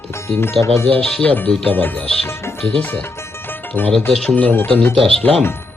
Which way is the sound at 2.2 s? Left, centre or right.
Left.